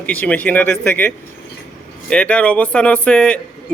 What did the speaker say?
কৃষি মেশিনারিজ থেকে। এটার অবস্থান হচ্ছে।